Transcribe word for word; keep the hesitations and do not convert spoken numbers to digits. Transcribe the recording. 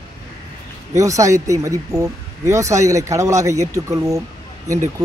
விவசாயத்தை மதிப்போம், விவசாயிகளை கடவுளாக ஏற்றுக்கொள்வோம் என்று கூறி.